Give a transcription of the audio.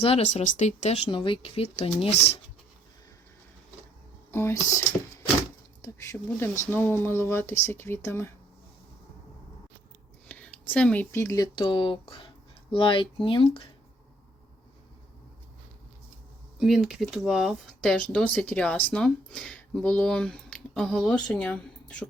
Зараз ростить теж новий квітоніс. Ось. Так що будемо знову милуватися квітами. Це мій підліток Lightning. Він квітував теж досить рясно. Було оголошення, що